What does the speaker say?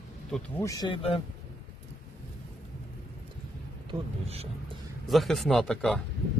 Тут вужче йде, тут більше. Захисна така.